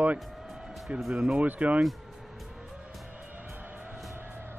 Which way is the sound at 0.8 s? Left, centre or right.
Centre.